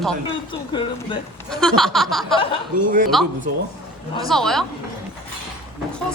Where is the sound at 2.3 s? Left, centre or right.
Centre.